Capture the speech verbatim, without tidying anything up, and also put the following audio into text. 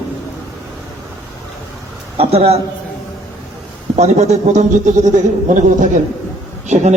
আপনারা পানিপথের প্রথম যুদ্ধ যদি দেখে মনে করে থাকেন, সেখানে।